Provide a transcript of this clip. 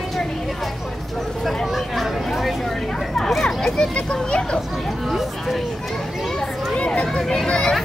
Mira, ese está comiendo. Mira, está comiendo.